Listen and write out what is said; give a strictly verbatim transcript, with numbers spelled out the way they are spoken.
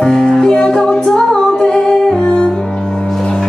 Rien qu'entendre.